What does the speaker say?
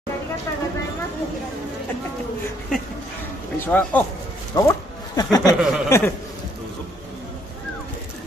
ありがとうございます。こんにちは。Oh, Robert? どうぞ。